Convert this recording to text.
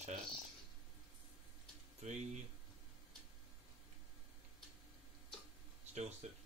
Check. 3. Still 6.